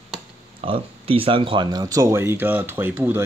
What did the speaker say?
好，第三款呢，作为一个腿部的。